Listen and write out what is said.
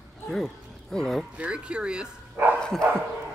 Oh, hello. Very curious.